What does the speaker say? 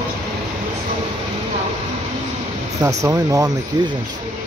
Estação enorme aqui, gente.